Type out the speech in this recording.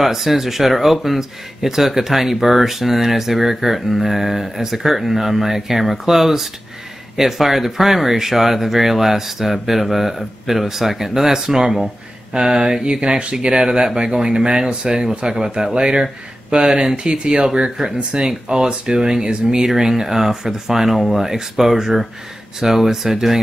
As soon as the shutter opens, it took a tiny burst, and then as the rear curtain, as the curtain on my camera closed, it fired the primary shot at the very last bit of a second. Now that's normal. You can actually get out of that by going to manual setting. We'll talk about that later. But in TTL rear curtain sync, all it's doing is metering for the final exposure. So it's doing